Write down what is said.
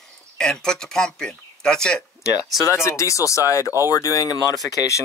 And put the pump in. That's it. Yeah, so that's a diesel side. All we're doing a modification.